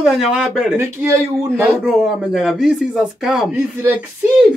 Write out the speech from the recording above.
Mũthenya wa mbere. Nĩkĩyuna. Hau no wamenyaga this is a scam. It's like sin.